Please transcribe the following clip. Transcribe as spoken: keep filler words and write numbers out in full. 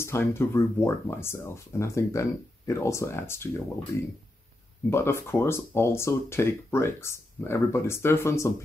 Time to reward myself. And I think then it also adds to your well-being. But of course, also take breaks. Everybody's different. Some